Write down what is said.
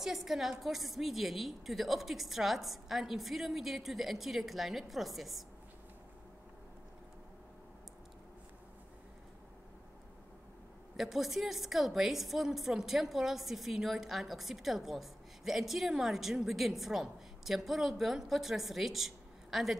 Osseous canal courses medially to the optic struts and inferomedially to the anterior clinoid process. The posterior skull base formed from temporal, sphenoid, and occipital bones. The anterior margin begins from temporal bone, petrous ridge, and the